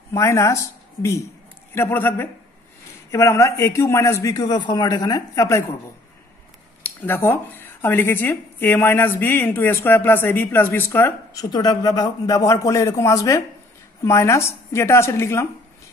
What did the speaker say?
Minus B, এটা পড়ে থাকবে। এবার আমরা এ cube minus B কিউবের ফর্মুলাটা এখানে অ্যাপ্লাই করব। দেখো, আমি লিখেছি a minus b into a square plus a b plus b square। সূত্রটা ব্যবহার করলে এরকম আসবে, মাইনাস যেটা আছে লিখলাম।